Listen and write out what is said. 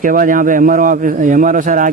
के बाद यहाँ पे MRO sir.